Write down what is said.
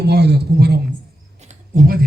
Kumbharam Upadhyay.